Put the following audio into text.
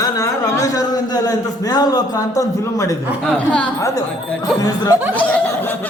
ನಾನು ರಮೇಶ್ ಅರವಿಂದ ಎಲ್ಲ ಇಂಥ ಸ್ನೇಹಲೋಕ ಅಂತ ಒಂದು ಫಿಲ್ಮ್ ಮಾಡಿದ್ರು, ಅದು ಹೆಸರು.